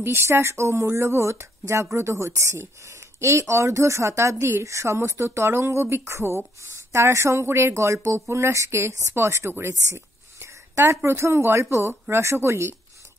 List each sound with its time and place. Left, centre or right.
0.0 s speech: right